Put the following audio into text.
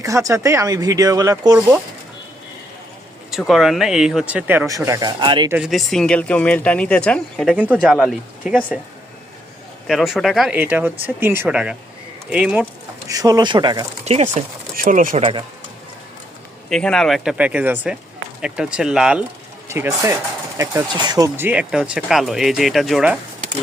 খাঁচাতে আমি ভিডিওগুলো করব, কিছু করার নাই। এই হচ্ছে 1300 টাকা। আর এটা যদি সিঙ্গেল কেউ মেলটা নিতে চান, এটা কিন্তু জালালি, ঠিক আছে, 1300 টাকা। এটা হচ্ছে 300 টাকা। এই মোট 1600 টাকা, ঠিক আছে, 1600 টাকা। এখানে আরও একটা প্যাকেজ আছে, একটা হচ্ছে লাল, ঠিক আছে, একটা হচ্ছে সবজি, একটা হচ্ছে কালো। এই যে এটা জোড়া।